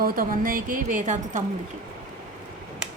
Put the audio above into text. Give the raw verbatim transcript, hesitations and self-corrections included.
గౌతమ్ అన్నయ్యకి, వేదాంత్ తమ్ముడికి.